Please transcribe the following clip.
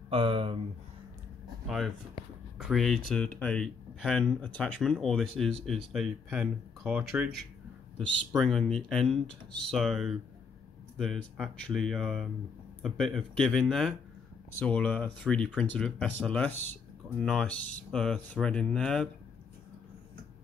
I've created a pen attachment. All this is is a pen cartridge. The spring on the end, so there's actually a bit of give in there. It's all 3D printed with SLS. Got a nice thread in there.